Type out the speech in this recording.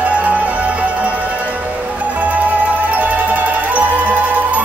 (no speech)